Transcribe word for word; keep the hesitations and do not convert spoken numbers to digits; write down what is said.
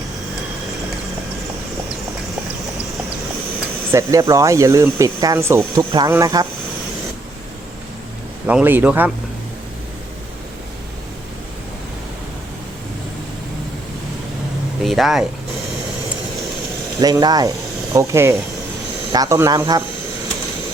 เสร็จเรียบร้อยอย่าลืมปิดก้านสูบทุกครั้งนะครับ ลองหลีดูครับ หลีได้ เร่งได้ โอเค กาต้มน้ำครับ